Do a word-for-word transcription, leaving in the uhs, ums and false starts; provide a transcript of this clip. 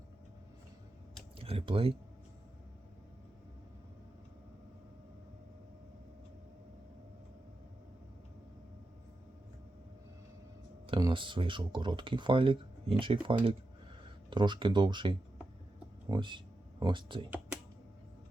Replay. Це у нас вийшов короткий файлик, інший файлик трошки довший. Ось, ось цей.